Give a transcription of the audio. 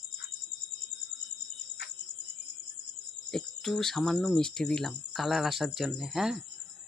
একটু সামান্য মিষ্টি দিলাম কালার আসার জন্যে, হ্যাঁ।